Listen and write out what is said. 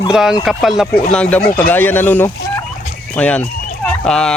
Sobrang kapal na po ng damo kagaya na no. Ayan.